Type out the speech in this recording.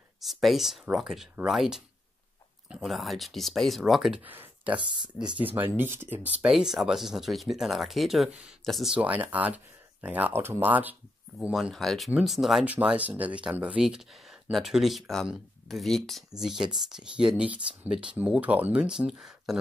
Space Rocket Ride oder halt die Space Rocket. Das ist diesmal nicht im Space, aber es ist natürlich mit einer Rakete. Das ist so eine Art, naja, Automat, wo man halt Münzen reinschmeißt und der sich dann bewegt. Natürlich bewegt sich jetzt hier nichts mit Motor und Münzen, sondern